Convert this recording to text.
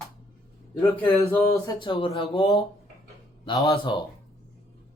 이렇게 해서 세척을 하고 나와서.